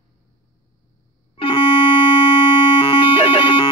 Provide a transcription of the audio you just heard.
(no speech)